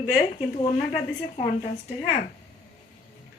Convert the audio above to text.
কিন্তু ওড়নাটা দিছে কন্ট্রাস্টে, হ্যাঁ।